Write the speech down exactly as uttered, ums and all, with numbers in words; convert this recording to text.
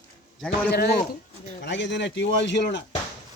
যাকে বলে কুয়ো। আগে দিনে টিউবওয়েল ছিল না।